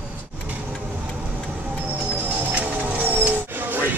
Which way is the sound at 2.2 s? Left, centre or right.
Right.